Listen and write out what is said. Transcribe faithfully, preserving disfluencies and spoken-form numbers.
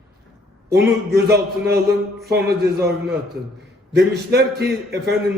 Onu gözaltına alın, sonra cezaevine atın. Demişler ki efendim.